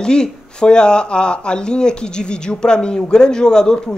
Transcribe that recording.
Ali foi a linha que dividiu para mim o grande jogador para o